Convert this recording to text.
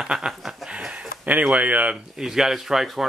Anyway, he's got his Tricorner.